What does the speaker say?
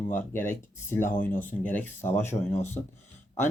Var. Gerek silah oyunu olsun, gerek savaş oyunu olsun.